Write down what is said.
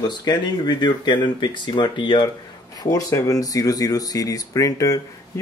The scanning with your Canon Pixma TR4700 series printer.